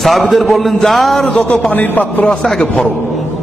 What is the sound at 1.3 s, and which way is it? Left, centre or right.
Speech, left.